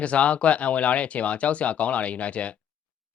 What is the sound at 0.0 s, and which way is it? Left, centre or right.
Speech, left.